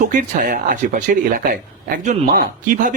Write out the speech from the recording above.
শোকের ছায়া আশেপাশের এলাকায়। একজন মা কিভাবে